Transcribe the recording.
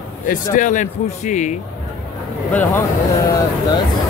It's still in Puxi. Bij de hang, Duits.